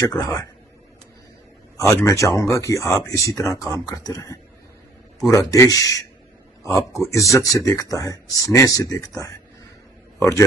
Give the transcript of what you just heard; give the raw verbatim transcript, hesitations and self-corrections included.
रहा है। आज मैं चाहूंगा कि आप इसी तरह काम करते रहें। पूरा देश आपको इज्जत से देखता है, स्नेह से देखता है और।